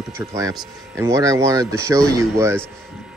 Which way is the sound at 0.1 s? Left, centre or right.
Centre.